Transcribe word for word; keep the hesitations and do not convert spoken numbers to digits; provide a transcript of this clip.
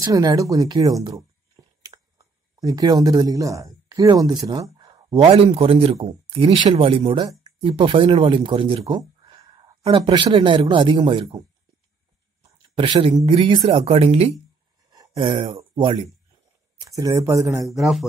என்ன ஆகிடும்? கொஞ்சம் கீழே வந்துடும். கொஞ்சம் கீழே வந்துடுது இல்லைங்களா? கீழே வந்துச்சுன்னா வால்யூம் குறைஞ்சிருக்கும். இனிஷியல் வால்யூமோட இப்போ ஃபைனல் வால்யூம் குறைஞ்சிருக்கும். ஆனால் ப்ரெஷர் என்ன ஆயிருக்குன்னா அதிகமாக இருக்கும். Pressure increase accordingly volume. சரி, இப்போ அதுக்கான கிராஃப்.